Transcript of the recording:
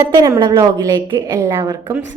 ഇന്നത്തെ നമ്മളെ വ്ലോഗിലേക്ക് എല്ലാവർക്കും.